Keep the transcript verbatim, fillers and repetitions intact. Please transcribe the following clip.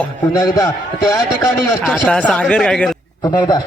पुन्हा एकदा त्या ठिकाणी आता सागर काय करत? पुन्हा एकदा.